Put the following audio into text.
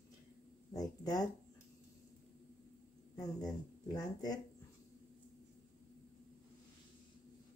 Like that. And then plant it.